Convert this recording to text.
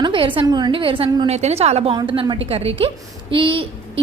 వేరుశనగ నూనె అండి. వేరుశనగ నూనె అయితేనే చాలా బాగుంటుంది అనమాట ఈ కర్రీకి. ఈ